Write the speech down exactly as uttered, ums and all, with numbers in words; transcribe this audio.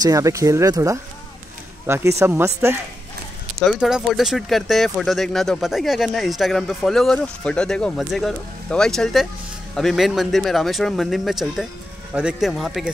यहाँ पे खेल रहे थोड़ा, बाकी सब मस्त है। तो अभी थोड़ा फोटो शूट करते हैं। फोटो देखना तो पता है क्या करना है, इंस्टाग्राम पे फॉलो करो, फोटो देखो, मज़े करो। तो भाई चलते हैं अभी मेन मंदिर में, रामेश्वरम मंदिर में चलते हैं और देखते हैं वहाँ पे कैसे।